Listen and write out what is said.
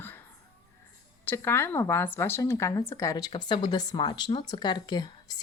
Чекаємо вас, ваша унікальна цукерочка. Все буде смачно, цукерки всі.